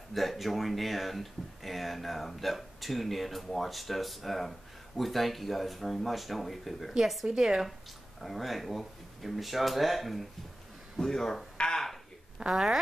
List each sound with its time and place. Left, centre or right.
0.1 s speech: centre
7.2 s a woman's voice: centre
8.2 s speech: centre
11.0 s speech: centre
11.5 s a sound: centre
12.4 s a woman's voice: centre